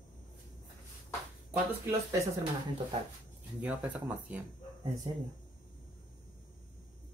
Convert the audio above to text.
¿Cuántos kilos pesas, hermana, en total? Yo peso como 100. ¿En serio?